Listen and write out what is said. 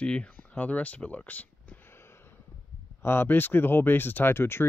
See how the rest of it looks. Basically, the whole base is tied to a tree.